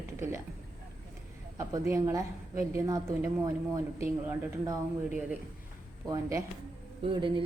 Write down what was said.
ഇട്ടിട്ടില്ല. അപ്പോൾ ഇത് ഞങ്ങളെ വലിയ നാത്തൂന്റെ മോനുട്ടി നിങ്ങൾ കണ്ടിട്ടുണ്ടാവും വീഡിയോയിൽ. ഓന്റെ വീടിന്.